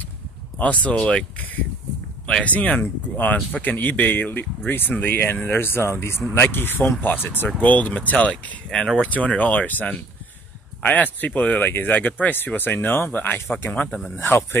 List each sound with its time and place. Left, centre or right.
0.6 s speech: left
2.2 s speech: left
8.6 s speech: centre
9.0 s speech: left